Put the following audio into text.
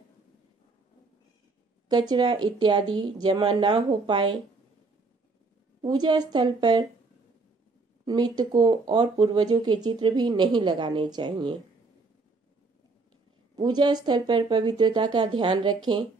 कचरा इत्यादि जमा ना हो पाए। पूजा स्थल पर मृतकों और पूर्वजों के चित्र भी नहीं लगाने चाहिए। पूजा स्थल पर पवित्रता का ध्यान रखें।